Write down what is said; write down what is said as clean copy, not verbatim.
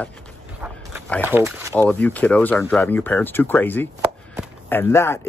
I hope all of you kiddos aren't driving your parents too crazy. And that